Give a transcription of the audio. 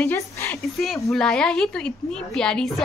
Just इसे बुलाया ही तो इतनी प्यारी सी।